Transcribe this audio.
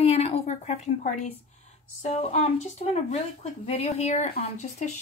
Diana over Crafting Parties. So just doing a really quick video here, just to